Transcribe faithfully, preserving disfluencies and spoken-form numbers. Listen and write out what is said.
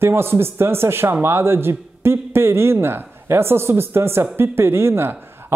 Tem uma substância chamada de piperina. Essa substância piperina